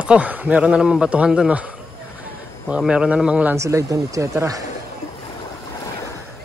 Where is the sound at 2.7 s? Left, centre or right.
Centre.